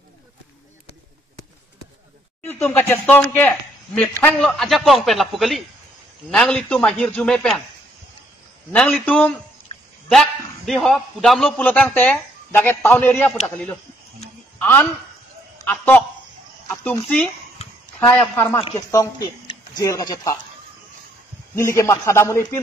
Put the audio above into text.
Ilitum kachesong ke methang lo ajakong pen lapu kali. Nanglitum ahirjume pen. Nanglitum dak di ho pudamlo pulo tangte dak ke town area pu dak kalilo. An atok atumsi khei apharman chesong ke jail kachetha. Neli ke matha dam un-e pin.